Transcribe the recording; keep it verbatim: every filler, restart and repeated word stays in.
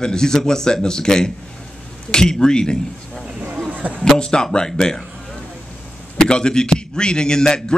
He said, what's that, Mister Kane? Keep reading. Don't stop right there. Because if you keep reading in that